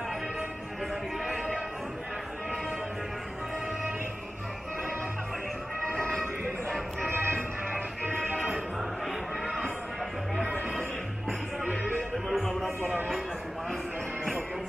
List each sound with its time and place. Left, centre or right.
5.9 s music: centre
7.1 s music: right
10.3 s music: centre